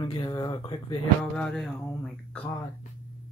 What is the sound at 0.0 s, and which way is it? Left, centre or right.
Speech, centre.